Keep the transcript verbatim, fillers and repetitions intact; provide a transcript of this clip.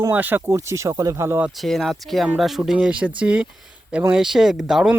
আশা করছি সকলে ভালো আছেন। আজকে আমরা শুটিংয়ে এসেছি এবং এসে দারুণ।